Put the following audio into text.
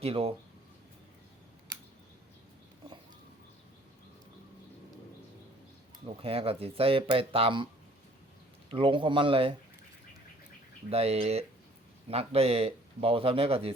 กิโล ลูกแหก็สิใส่ไปตาม ลงของมันเลย ได้ หนักได้เบาส่ำนี้ก็สิ